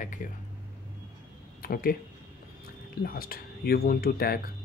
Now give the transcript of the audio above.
Here. Okay, last, you want to tag.